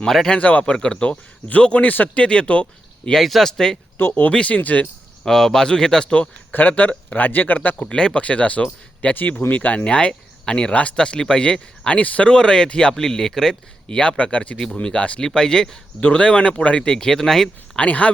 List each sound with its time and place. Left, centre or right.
0.0 s speech: centre
0.3 s speech: left
0.6 s speech: centre
1.8 s a man's voice: left
2.1 s speech: centre
3.1 s speech: centre
3.9 s speech: left
4.3 s speech: left
4.5 s a man's voice: left
5.2 s speech: centre
6.5 s a man's voice: left
7.9 s speech: centre
17.7 s speech: left